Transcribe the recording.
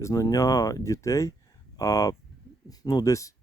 Знання дітей, а ну, десь.